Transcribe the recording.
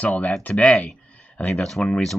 Saw that today. I think that's one reason.